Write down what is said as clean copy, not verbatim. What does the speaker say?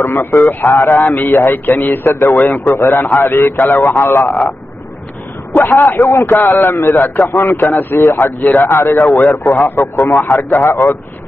Muxuu xaaraami yahay kiniisadda weyn ku xidhan xaadii kale waxaan lahaa. Waxaa xugunkaa la mida ka xun kana sii xag jira ariga weerku ha xukumo xargaha ood.